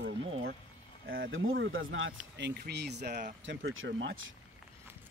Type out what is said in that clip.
Or more, the motor does not increase temperature much.